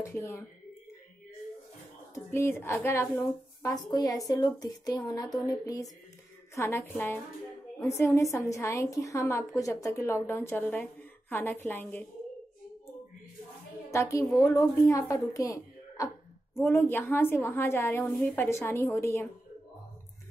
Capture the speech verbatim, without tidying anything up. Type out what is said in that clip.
रख लिए हैं। तो प्लीज़ अगर आप लोगों के पास कोई ऐसे लोग दिखते हो ना तो उन्हें प्लीज़ खाना खिलाएं, उनसे उन्हें समझाएं कि हम आपको जब तक लॉकडाउन चल रहा है खाना खिलाएंगे, ताकि वो लोग भी यहाँ पर रुकें। अब वो लोग यहाँ से वहाँ जा रहे हैं, उन्हें भी परेशानी हो रही है।